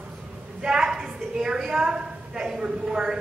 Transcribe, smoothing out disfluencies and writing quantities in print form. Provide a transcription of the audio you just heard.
That is the area that you were born.